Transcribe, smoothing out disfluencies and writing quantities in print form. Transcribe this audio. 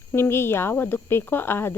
ನಿಮಗೆ ಯಾವ ಅದಕ್ಕೆ ಬೇಕೋ ಆ.